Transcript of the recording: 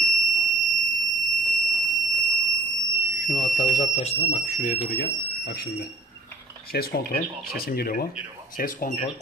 Şunu hatta uzaklaştıralım. Bak şuraya doğru gel. Bak şimdi. Ses kontrol. Sesim geliyor mu? Ses kontrol.